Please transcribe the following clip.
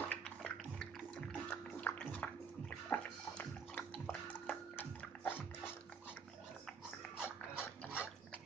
So as you can see, as we move this